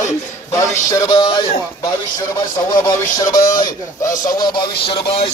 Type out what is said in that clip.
2200 रुपये, 2200 रुपये, 2225 रुपये, 2225 रुपये.